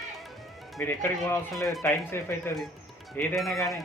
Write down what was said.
మీరు ఎక్కడికి పోనవసరం లేదు, టైం సేఫ్ అవుతుంది ఏదైనా కానీ.